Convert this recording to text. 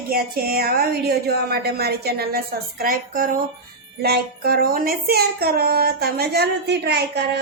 ગયા છે. આવા વિડીયો જોવા માટે મારી ચેનલને સબસ્ક્રાઈબ કરો, લાઈક કરો અને શેર કરો. તમે જરૂરથી ટ્રાય કરો.